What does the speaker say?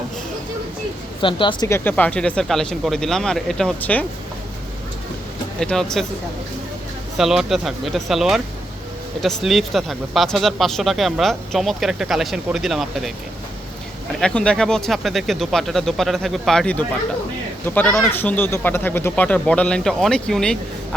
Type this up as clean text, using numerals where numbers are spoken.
Fantastic একটা party ড্রেসের collection করে দিলাম। আর এটা হচ্ছে সালোয়ারটা থাকবে, এটা সালোয়ার, এটা স্লিভসটা থাকবে। 5500 টাকায় আমরা চমৎকার একটা কালেকশন করে দিলাম আপনাদেরকে। আর এখন দেখাবো হচ্ছে আপনাদেরকে দোপাট্টাটা। দোপাট্টাটা থাকবে পার্টি দোপাট্টা। দোপাট্টাটা অনেক সুন্দর দোপাট্টা থাকবে। দোপাট্টার বর্ডার লাইনটা অনেক ইউনিক। আর